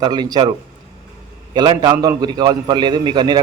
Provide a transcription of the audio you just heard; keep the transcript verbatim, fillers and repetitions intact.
తరలించారు. ఎలాంటి ఆందోళన గురి కావాల్సిన పని లేదు. మీకు అన్ని.